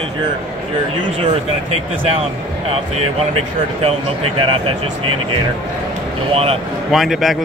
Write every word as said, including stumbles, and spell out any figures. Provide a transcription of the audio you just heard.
Your, your user is gonna take this out, out, so you wanna make sure to tell them don't take that out, that's just the indicator. You wanna wind it back.